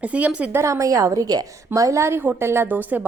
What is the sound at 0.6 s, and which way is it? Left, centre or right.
A woman's voice, right.